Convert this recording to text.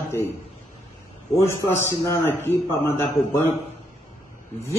Tem. Hoje estou assinando aqui para mandar para o banco.